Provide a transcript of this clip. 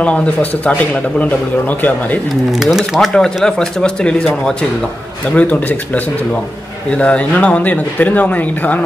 வந்து ஃபஸ்ட்டு ஸ்டார்டிங்கில் 1100 நோக்கியா மாதிரி. இது வந்து ஸ்மார்ட் வாட்சில் ஃபஸ்ட்டு ரிலீஸ் ஆன வாட்ச் இதுதான், W26 ப்ளஸ்ன்னு சொல்லுவாங்க. இதில் என்னென்னா வந்து எனக்கு தெரிஞ்சவங்க என்கிட்ட வாங்கின.